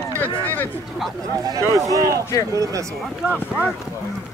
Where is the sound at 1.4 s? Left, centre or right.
Right.